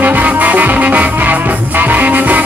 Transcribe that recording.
(no speech)